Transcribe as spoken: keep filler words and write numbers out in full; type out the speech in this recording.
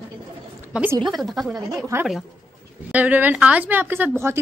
Mummy सीढ़ियों पे तो धक्का थोड़ा देंगे, उठाना पड़ेगा। एवरीवन, आज मैं आपके साथ बहुत ही।